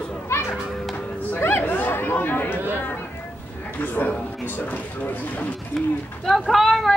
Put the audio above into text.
Second base. Go Carm.